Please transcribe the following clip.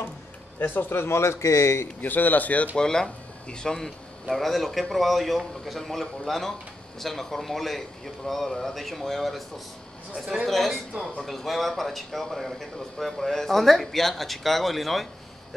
Estos tres moles que yo soy de la ciudad de Puebla y son, la verdad, de lo que he probado yo, lo que es el mole poblano, es el mejor mole que yo he probado, la verdad. De hecho, me voy a llevar estos tres, porque los voy a llevar para Chicago, para que la gente los pruebe por allá. ¿A dónde? Pipián, a Chicago, Illinois.